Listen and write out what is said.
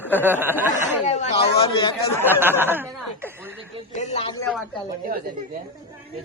लागल्या वाटायला.